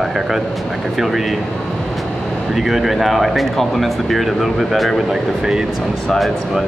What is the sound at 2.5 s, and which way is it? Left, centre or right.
Speech, centre.